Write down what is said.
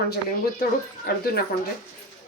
છે લીંબુ થોડુંક અડધું નાખવાનું છે.